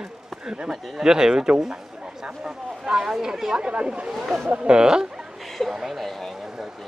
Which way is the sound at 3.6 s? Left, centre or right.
Right.